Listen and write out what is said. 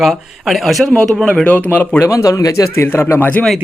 आणि अशाच महत्त्वपूर्ण व्हिडिओ तुम्हाला पुढे पण जाणून घ्यायचे असतील तर आपल्या माझी माहिती.